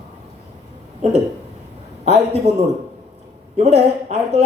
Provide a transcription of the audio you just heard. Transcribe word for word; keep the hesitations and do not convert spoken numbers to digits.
ഉണ്ട് ആയിരത്തി മുന്നൂറ്. ഇവിടെ ആയിരത്തി.